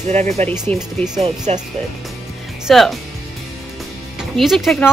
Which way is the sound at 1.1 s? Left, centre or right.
Right.